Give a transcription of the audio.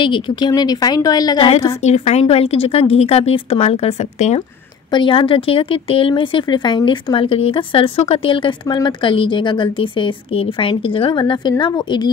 क्योंकि हमने refined oil लगाया था, तो रिफाइंड ऑयल की जगह घी का भी इस्तेमाल कर सकते हैं। पर याद रखिएगा कि तेल में सिर्फ रिफाइंड ही इस्तेमाल करिएगा, सरसों का तेल का इस्तेमाल मत कर लीजिएगा गलती से इसकी रिफाइंड की जगह, वरना फिर ना वो इडली।